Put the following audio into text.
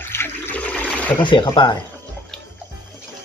แล้วก็เสียบเข้าไป